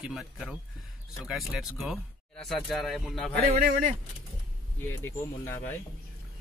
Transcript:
मत करो। So guys let's go. मेरा साथ जा रहा है मुन्ना भाई। ये देखो मुन्ना भाई।